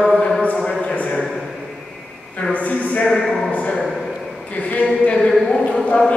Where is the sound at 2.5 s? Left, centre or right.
Left.